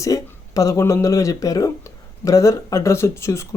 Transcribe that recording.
1100గా చెప్పారు. Brother address వచ్చి చూసుకుంటే.